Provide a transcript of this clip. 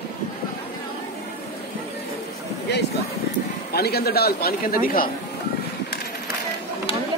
क्या इसका पानी के अंदर डाल, पानी के अंदर दिखा।